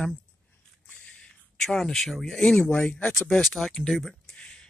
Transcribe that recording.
I'm trying to show you. Anyway, that's the best I can do, but